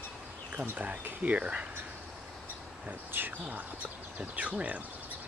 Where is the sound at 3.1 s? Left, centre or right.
Right.